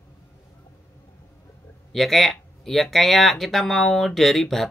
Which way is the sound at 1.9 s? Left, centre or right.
Centre.